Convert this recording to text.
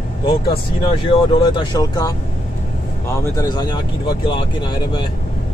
Toho kasína, že jo, dole ta šelka. Máme tady za nějaký 2 kiláky, najedeme.